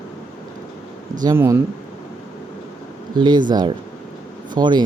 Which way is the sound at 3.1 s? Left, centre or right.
Centre.